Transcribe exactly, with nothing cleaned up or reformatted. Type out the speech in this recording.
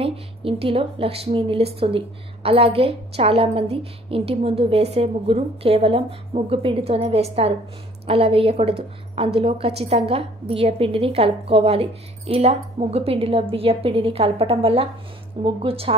ఇంటిలో లక్ష్మి నిలుస్తుంది. అలాగే చాలామంది ఇంటి ముందు వేసే ముగ్గును కేవలం ముగ్గు పిండితోనే వేస్తారు. అలా వేయకూడదు. అందులో ఖచ్చితంగా బియ్య పిండిని కలుపుకోవాలి. ఇలా ముగ్గు పిండిలో బియ్య పిండిని కలపటం వల్ల ముగ్గు చాలా.